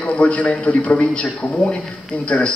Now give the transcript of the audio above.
Coinvolgimento di province e comuni interessati.